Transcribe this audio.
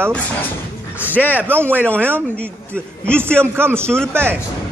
Jab, don't wait on him. You see him coming, shoot it back.